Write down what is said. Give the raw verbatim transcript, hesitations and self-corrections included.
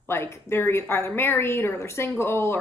Like they're either married or they're single.